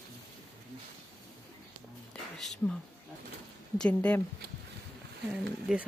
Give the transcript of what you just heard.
There's Mom. Jindem. And this.